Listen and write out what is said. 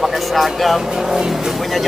Pakai seragam, lu punya.